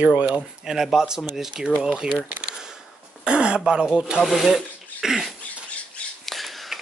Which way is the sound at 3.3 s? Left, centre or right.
Centre.